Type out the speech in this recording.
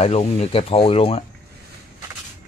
Luôn như cây phôi luôn á.